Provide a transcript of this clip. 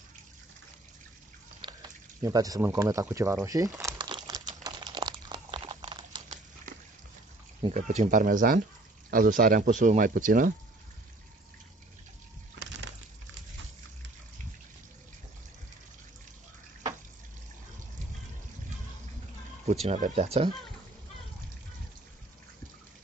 Mi-mi place să mănânc omleta cu ceva roșii. Încă puțin parmezan. Azi sare am pus mai puțină. Puțină verdeață.